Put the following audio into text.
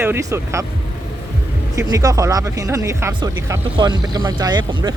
ร็วที่สุดครับ คลิปนี้ก็ขอลาไปเพียงเท่านี้ครับ สวัสดีครับทุกคนเป็นกำลังใจให้ผมด้วย